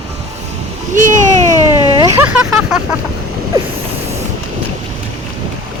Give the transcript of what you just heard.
Yeah.